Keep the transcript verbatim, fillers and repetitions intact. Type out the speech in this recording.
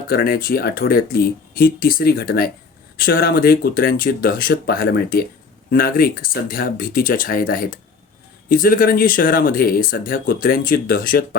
करण्याची आठवड्यातली ही तिसरी घटना आहे. शहरामध्ये कुत्र्यांची दहशत पाहायला मिळते. नागरिक सध्या भीतीच्या छायेत आहेत. इचलकरंजी शहरामध्ये सध्या कुत्र्यांची दहशत.